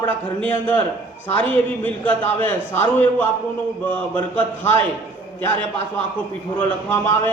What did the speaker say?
આપણા ઘરની અંદર સારી એવી મિલકત આવે, સારું એવું આપણું બરકત થાય ત્યારે પાછો આખો પીઠોરો લખવામાં આવે.